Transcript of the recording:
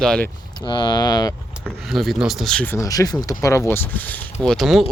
Далі. Ну, відносно шифінга. Шифінг то паровоз. От, тому.